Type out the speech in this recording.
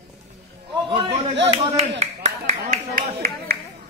Good bowling, good bowling.